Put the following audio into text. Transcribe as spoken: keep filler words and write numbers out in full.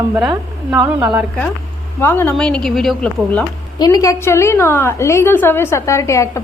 நம்புகிறேன். நானும் நல்லா இருக்கேன். வாங்க, நம்ம இன்னைக்கு வீடியோக்குள்ளே போகலாம். இன்னைக்கு ஆக்சுவலி நான் legal service authority act.